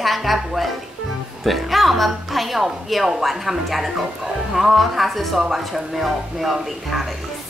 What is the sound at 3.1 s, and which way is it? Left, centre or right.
A woman's voice, centre.